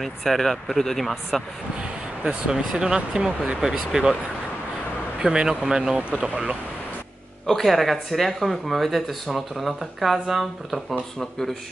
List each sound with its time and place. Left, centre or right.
0.0 s speech: centre
1.8 s speech: centre
5.2 s speech: centre
5.9 s speech: right
7.4 s speech: centre